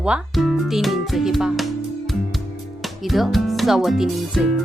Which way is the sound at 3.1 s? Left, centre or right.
Centre.